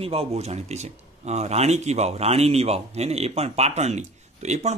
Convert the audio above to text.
વાવ બહુ જાણીતી છે. રાણી કી વાવ, રાણીની વાવ, હે ને, એ પણ પાટણની, તો એ પણ.